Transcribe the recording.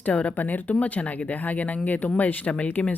ಅವರ ಪನ್ನೀರ್ ತುಂಬ ಚೆನ್ನಾಗಿದೆ. ಹಾಗೆ ನನಗೆ ತುಂಬ ಇಷ್ಟ ಮಿಲ್ಕಿ ಮಿಸ್ಟ್.